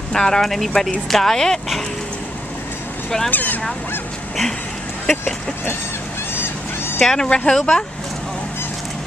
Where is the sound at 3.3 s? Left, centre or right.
Left.